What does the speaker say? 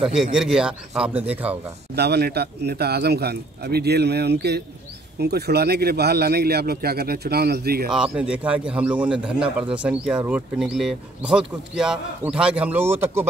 करके गिर गया, आपने देखा होगा। दावा नेता आजम खान अभी जेल में, उनको छुड़ाने के लिए, बाहर लाने के लिए आप लोग क्या कर रहे हैं? चुनाव नजदीक है। आपने देखा है कि हम लोगों ने धरना प्रदर्शन किया, रोड पे निकले, बहुत कुछ किया, उठा के हम लोगों तक को।